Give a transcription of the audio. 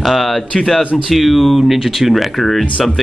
2002 Ninja Tune Records, something.